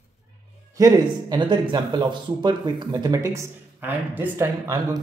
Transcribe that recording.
Here is another example of super quick mathematics, and this time I'm going